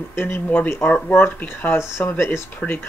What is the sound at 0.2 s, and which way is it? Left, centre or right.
Speech, left.